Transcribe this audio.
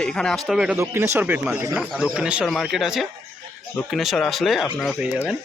এখানে আসতে হবে, এটা দক্ষিণেশ্বর পেট মার্কেট না, দক্ষিণেশ্বর মার্কেট আছে। দক্ষিণেশ্বর আসলে আপনারা পেয়ে যাবেন।